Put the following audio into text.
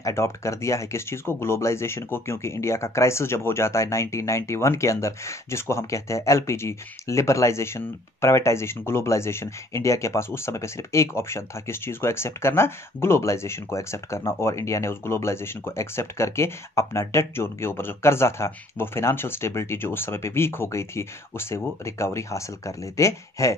Adopt कर दिया है किस चीज़ को, ग्लोबलाइजेशन को, क्योंकि इंडिया का क्राइसिस जब हो जाता है 1991 के अंदर, जिसको हम कहते हैं LPG, liberalisation, privatisation, globalisation, India के पास उस समय पे सिर्फ एक ऑप्शन था, किस चीज़ को एक्सेप्ट करना, ग्लोबलाइजेशन को एक्सेप्ट करना। और इंडिया ने उस ग्लोबलाइजेशन को एक्सेप्ट करके अपना डेट जो उनके ऊपर जो कर्जा था, वो फाइनेंशियल स्टेबिलिटी जो उस समय पे वीक हो गई थी, उससे वो रिकवरी हासिल कर लेते हैं।